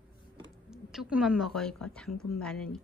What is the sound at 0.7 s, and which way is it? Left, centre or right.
A woman's voice, centre.